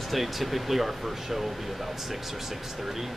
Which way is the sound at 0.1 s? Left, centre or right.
Centre.